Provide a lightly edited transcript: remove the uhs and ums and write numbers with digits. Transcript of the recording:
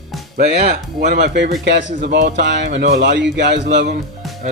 But yeah, one of my favorite castings of all time. I know a lot of you guys love them.